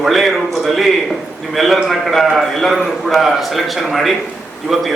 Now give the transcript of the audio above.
ಒಳ್ಳೆಯ ರೂಪದಲ್ಲಿ ನಿಮ್ಮೆಲ್ಲರನ್ನು ಕೂಡ ಸೆಲೆಕ್ಷನ್ ಮಾಡಿ ಇವತ್ತು.